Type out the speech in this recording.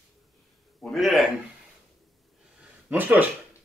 Убираем. Ну что ж.